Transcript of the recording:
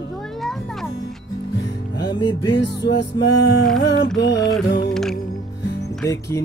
हामी विश्वासमा बढौँ देखि।